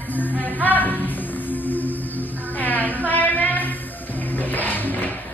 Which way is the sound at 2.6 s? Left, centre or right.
Left.